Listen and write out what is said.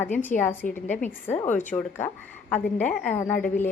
ആദ്യം chia സീഡിന്റെ mix ഒഴിച്ചു കൊടുക്കുക. അതിന്റെ നടുവിലേക്ക്.